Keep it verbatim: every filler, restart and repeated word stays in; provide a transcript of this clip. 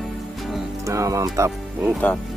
Nah, mantap. Mantap.